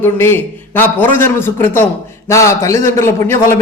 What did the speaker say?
నా పూర్వజన్మ సుకృతం, నా తల్లిదండ్రుల పుణ్యఫలమే.